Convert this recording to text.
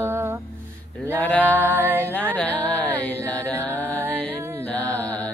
La la la la la la.